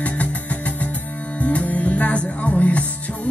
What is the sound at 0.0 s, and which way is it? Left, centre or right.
Music, left.